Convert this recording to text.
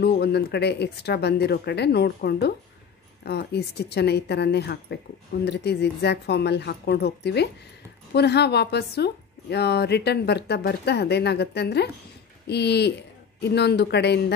ಒಂದೊಂದು ಕಡೆ ಎಕ್ಸ್ಟ್ರಾ ಬಂದಿರೋ ಕಡೆ ನೋಡಿಕೊಂಡು ಈ ಸ್ಟಿಚ್ಚನ್ನು ಈ ಥರನೇ ಹಾಕಬೇಕು. ಒಂದು ರೀತಿ ಜಿಗ್ಜ್ಯಾಗ್ ಫಾರ್ಮಲ್ಲಿ ಹಾಕ್ಕೊಂಡು ಹೋಗ್ತೀವಿ. ಪುನಃ ವಾಪಸ್ಸು ರಿಟರ್ನ್ ಬರ್ತಾ ಬರ್ತಾ ಅದೇನಾಗುತ್ತೆ ಅಂದರೆ ಈ ಇನ್ನೊಂದು ಕಡೆಯಿಂದ.